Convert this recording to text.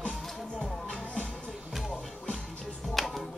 Come on, let me see you take a walk with me, just walk.